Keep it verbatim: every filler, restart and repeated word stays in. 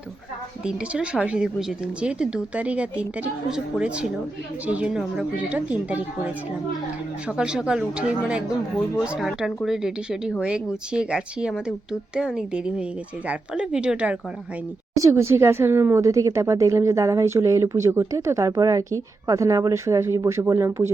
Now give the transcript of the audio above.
তো দিনটা ছিল সরস্বতী পুজোর দিন। যেহেতু দু তারিখ আর তিন তারিখ পুজো পড়েছিল, সেই জন্য আমরা পুজোটা তিন তারিখ করেছিলাম। সকাল সকাল উঠেই মানে একদম ভোর ভোর স্নান টান করে রেডি সেডি হয়ে গুছিয়ে গাছিয়ে আমাদের উঠতে উঠতে অনেক দেরি হয়ে গেছে, যার ফলে ভিডিওটা আর করা হয়নি। কিছু গুছিয়ে গাছানোর মধ্যে থেকে তারপর দেখলাম যে দাদাভাই চলে এলো পুজো করতে। তো তারপর আর কি কথা না বলে সোজাসুজি বসে পড়লাম পুজো।